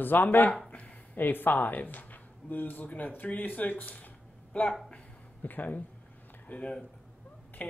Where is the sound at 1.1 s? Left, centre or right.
Left.